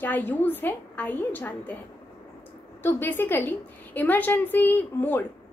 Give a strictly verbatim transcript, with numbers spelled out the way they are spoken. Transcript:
क्या यूज़ है, आइए जानते हैं। तो basically emergency mode.